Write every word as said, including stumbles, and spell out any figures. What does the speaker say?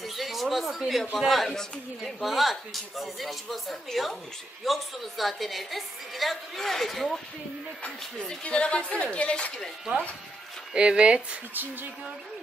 Sizler hiç basılmıyor Bahar. Bahar, sizler hiç basılmıyor. Yoksunuz zaten evde. Sizinkiler duruyor öylece. Yok be, yine kötü. Bizimkilere baksana, keleş gibi. Bak. Evet. Biçince gördün mü?